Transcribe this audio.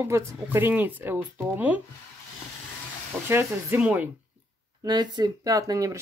Попробовать укоренить эустому, получается, зимой. На эти пятна не обращайте.